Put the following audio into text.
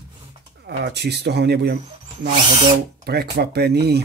A či z toho nebudem náhodou prekvapený.